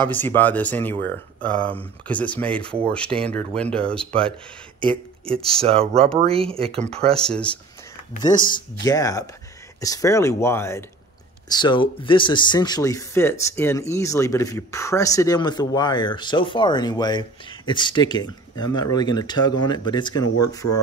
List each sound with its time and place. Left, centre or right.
0.1 s speech: centre
5.2 s speech: centre
5.6 s speech: centre
7.2 s speech: centre
8.2 s speech: centre
20.6 s speech: left